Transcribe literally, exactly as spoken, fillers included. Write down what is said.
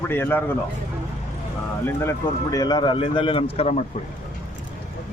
ಬಿಡಿ ಎಲ್ಲರಿಗೂ. ಅಲ್ಲಿಂದಲೇ ತೋರಿಸ್ಬಿಡಿ ಎಲ್ಲರೂ, ಅಲ್ಲಿಂದಲೇ ನಮಸ್ಕಾರ ಮಾಡ್ಕೊಡಿ.